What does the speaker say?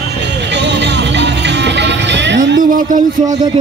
नंदू भाऊ का भी स्वागत है.